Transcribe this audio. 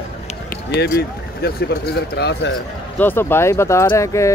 ये भी जर्सी पर फ्रीजन क्रॉस है। दोस्तों भाई बता रहे हैं कि।